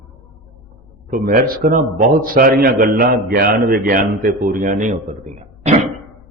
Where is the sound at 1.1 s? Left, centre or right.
Right.